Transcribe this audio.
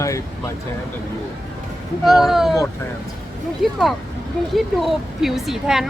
My tan than you. Who more tanned? ลุงคิดบอกลุงคิดดูผิวสีแทน